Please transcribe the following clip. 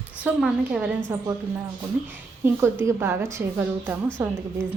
So మనకి ఎవరైనా support ఉందనుకోండి, ఇంకొద్దిగా బాగా చేయగలుగుతాము. సో అందుకే బిజినెస్.